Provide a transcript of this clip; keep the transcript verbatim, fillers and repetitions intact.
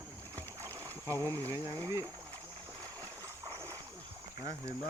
เข้าผมอยู่ในยังไหมพี่ ฮะเห็นปะ